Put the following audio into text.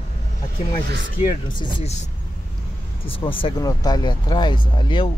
Aqui mais à esquerda, não sei se vocês conseguem notar ali atrás, ali é o